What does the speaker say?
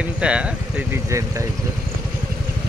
ସେଇ ଡିଜାଇନଟା ହେଇଛି।